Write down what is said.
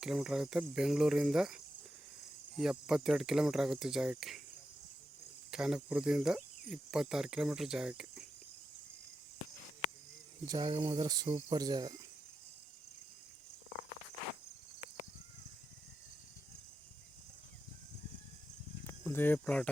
Kilometre ಆಗುತ್ತೆ. ಬೆಂಗಳೂರಿಂದ 72 kilometre ಆಗುತ್ತೆ ಜಾಗಕ್ಕೆ. ಕನಕಪುರದಿಂದ 26 ಕಿಲೋಮೀಟ್ರ್ ಜಾಗಕ್ಕೆ. ಜಾಗ ಮಾತ್ರ ಸೂಪರ್ ಜಾಗ. ಒಂದೇ ಪ್ಲಾಟ್.